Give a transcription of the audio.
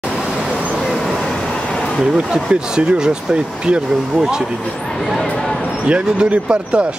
И вот теперь Сережа стоит первым в очереди. Я веду репортаж.